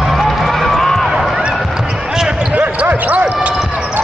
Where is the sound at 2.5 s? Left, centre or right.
Right.